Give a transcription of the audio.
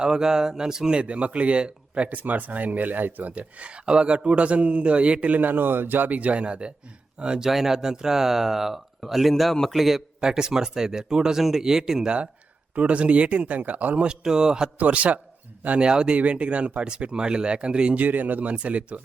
ಆವಾಗ ನಾನು ಸುಮ್ಮನೆ ಇದ್ದೆ, ಮಕ್ಕಳಿಗೆ ಪ್ರಾಕ್ಟೀಸ್ ಮಾಡಿಸೋಣ ಇನ್ಮೇಲೆ ಆಯಿತು ಅಂತೇಳಿ. ಆವಾಗ 2008ರಲ್ಲಿ ನಾನು ಜಾಬಿಗೆ ಜಾಯ್ನ್ ಆದೆ. ಜಾಯ್ನ್ ಆದ ನಂತರ ಅಲ್ಲಿಂದ ಮಕ್ಕಳಿಗೆ ಪ್ರಾಕ್ಟೀಸ್ ಮಾಡಿಸ್ತಾ ಇದ್ದೆ. 2008ಇಂದ 2018 ತನಕ ಆಲ್ಮೋಸ್ಟ್ 10 ವರ್ಷ ನಾನು ಯಾವುದೇ ಇವೆಂಟಿಗೆ ನಾನು ಪಾರ್ಟಿಸಿಪೇಟ್ ಮಾಡಲಿಲ್ಲ. ಯಾಕಂದರೆ ಇಂಜುರಿ ಅನ್ನೋದು ಮನಸ್ಸಲ್ಲಿತ್ತು.